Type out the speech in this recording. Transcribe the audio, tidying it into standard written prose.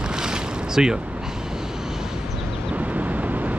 See ya.